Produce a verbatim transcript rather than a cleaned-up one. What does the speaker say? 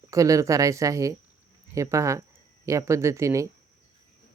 Colour करायचा आहे. हे पहा, या पद्धतीने.